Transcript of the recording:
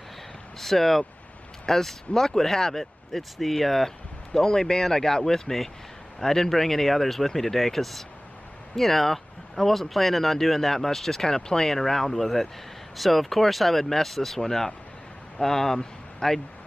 So, as luck would have it, it's the only band I got with me. I didn't bring any others with me today because, you know, I wasn't planning on doing that much, just kind of playing around with it. So of course I would mess this one up. I